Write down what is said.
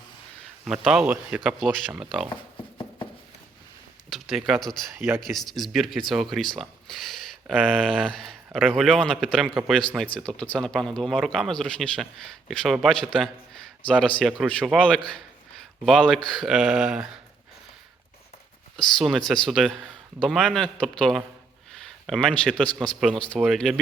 Металу, яка площа металу. Тобто, яка тут якість збірки цього крісла. Регульована підтримка поясниці. Тобто це, напевно, двома руками зручніше. Якщо ви бачите, зараз я кручу валик. Валик сунеться сюди до мене, тобто менший тиск на спину створює. Для